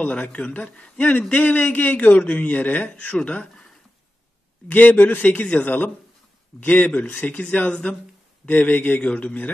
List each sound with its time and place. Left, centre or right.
0.0 s a man's voice: centre
4.6 s a man's voice: left